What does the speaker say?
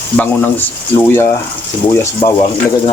Bango ng luya, sibuyas, bawang. Ilagay na.